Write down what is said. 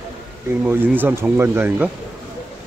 여기 뭐 인삼 정관장인가?